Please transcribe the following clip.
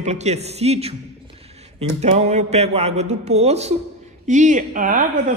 Aqui é sítio, então eu pego a água do poço e a água da